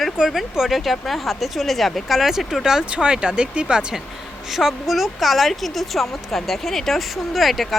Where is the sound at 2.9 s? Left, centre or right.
Centre.